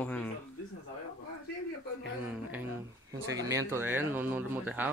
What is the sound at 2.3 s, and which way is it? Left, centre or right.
Speech, centre.